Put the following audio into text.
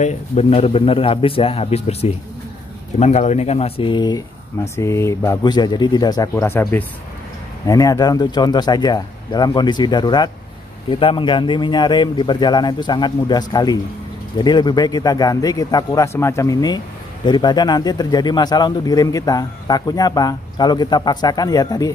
Benar-benar habis ya, habis bersih. Cuman kalau ini kan masih bagus ya, jadi tidak saya kuras habis. Nah, ini adalah untuk contoh saja. Dalam kondisi darurat, kita mengganti minyak rem di perjalanan itu sangat mudah sekali. Jadi lebih baik kita ganti, kita kuras semacam ini, daripada nanti terjadi masalah untuk di rem kita. Takutnya apa? Kalau kita paksakan ya tadi.